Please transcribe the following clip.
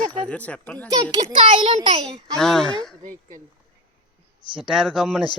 చెట్లు కాయలు ఉంటాయి. సిటారు కొమ్మని.